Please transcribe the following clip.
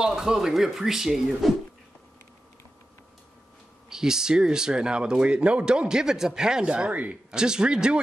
Clothing, we appreciate you. He's serious right now about the way. No, don't give it to Panda. Sorry. Just redo